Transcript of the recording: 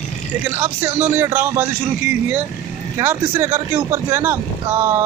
लेकिन अब से उन्होंने ये ड्रामाबाजी शुरू की हुई है कि हर तीसरे घर के ऊपर जो है ना।